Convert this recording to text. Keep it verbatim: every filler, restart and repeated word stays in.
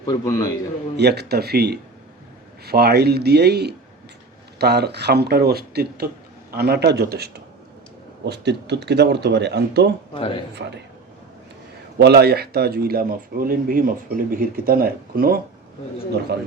পরিপূর্ণ হয়ে যায়। ইয়াকতাফি, ফাইল দিয়েই তার খামটার অস্তিত্ব আনাটা যথেষ্ট। অস্তিত্ব কিতা করতে পারে? আনতে পারে। পারে। ওয়ালা ইয়াহতাজু ইলা মাফউলিন বিহি, মাফউল বিহির কিতা নাই, কোনো দরকার।